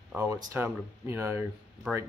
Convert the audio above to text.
Oh, it's time to, you know, break